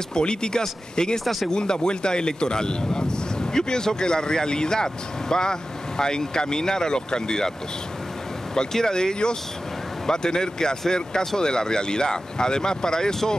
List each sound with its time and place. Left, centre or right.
0.1 s speech: left
1.2 s speech: centre
1.5 s speech: left
8.5 s speech: left